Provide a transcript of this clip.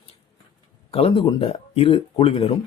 கலந்து கொண்ட இரு குழுவினரும்.